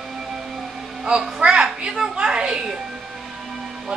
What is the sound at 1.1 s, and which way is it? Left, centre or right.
A child's voice, centre.